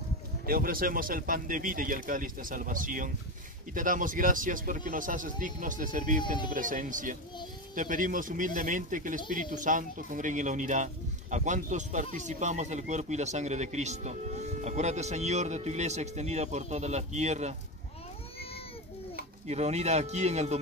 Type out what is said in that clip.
Te ofrecemos el pan de vida y el cáliz de salvación, y te damos gracias porque nos haces dignos de servirte en tu presencia. Te pedimos humildemente que el Espíritu Santo congregue en la unidad a cuantos participamos del cuerpo y la sangre de Cristo. Acuérdate, Señor, de tu iglesia extendida por toda la tierra y reunida aquí en el